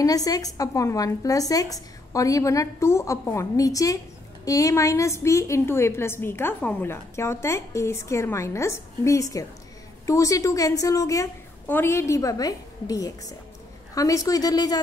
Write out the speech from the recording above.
Minus x upon 1 plus x, और ये बना 2 अपॉन नीचे a minus b into a plus b का फॉर्मूला क्या होता है, a square minus b square। 2 से 2 कैंसिल हो गया और ये d by d x है। हम इसको इधर ले जाते।